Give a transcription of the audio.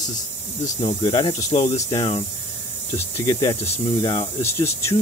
This is no good. I'd have to slow this down just to get that to smooth out. It's just too